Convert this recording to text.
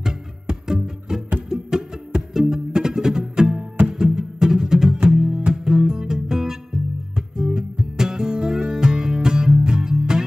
(no speech)